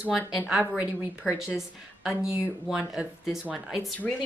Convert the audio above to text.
One, and I've already repurchased a new one of this one. It's really